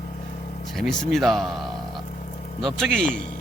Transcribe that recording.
재밌습니다. 넓적이.